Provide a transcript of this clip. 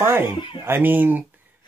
Fine. I mean,